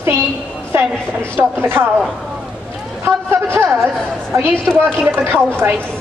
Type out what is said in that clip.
See, sense and stop the coal. Hunt saboteurs are used to working at the coalface.